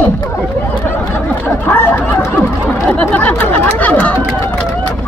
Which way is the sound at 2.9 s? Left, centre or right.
Left.